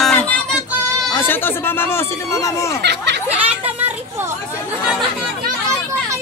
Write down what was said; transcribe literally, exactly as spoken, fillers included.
Mama ko! Ah, shout out sa mama mo. Sino mama mo? Si Ate Marie po.